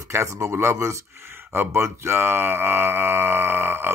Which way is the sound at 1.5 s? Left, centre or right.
Right.